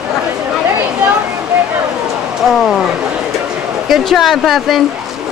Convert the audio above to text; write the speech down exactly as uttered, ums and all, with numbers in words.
There you go. Oh, good try, Puffin.